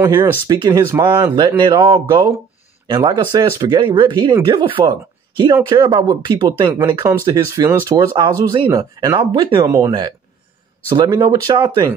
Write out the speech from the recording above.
Here and speaking his mind, letting it all go. And like I said, Spaghetti Rip, he didn't give a fuck. He don't care about what people think when it comes to his feelings towards Azucena. And I'm with him on that. So let me know what y'all think.